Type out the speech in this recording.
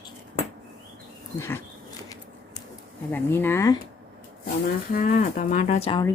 นะคะ แบบนี้นะ ต่อมาค่ะ ต่อมาเราจะเอา